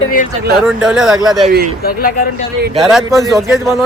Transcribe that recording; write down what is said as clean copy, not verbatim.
करून ठेवले सगळा त्यावी. सगळा करून ठेवले. घरात पण शोकेस बनवून.